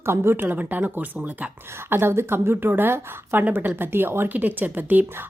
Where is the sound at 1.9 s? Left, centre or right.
Right.